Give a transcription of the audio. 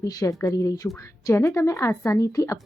Share કરી રહી છું, જેને તમે આસાનીથી.